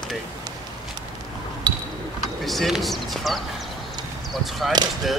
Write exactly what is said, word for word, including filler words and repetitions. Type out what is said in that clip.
Dag. Besættelsen trak og trækker stadig.